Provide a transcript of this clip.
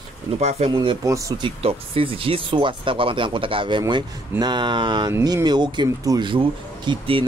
Nou pa fè moun repons sou TikTok. Se jis sou WhatsApp w ap antre an kontak avè mwen nan nimewo ke m toujou kite.